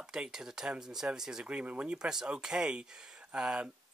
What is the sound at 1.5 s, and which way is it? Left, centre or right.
Speech, right.